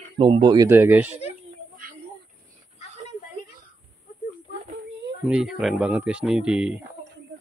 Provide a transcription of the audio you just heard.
Numbuk gitu ya guys. Ini keren banget guys, ini di.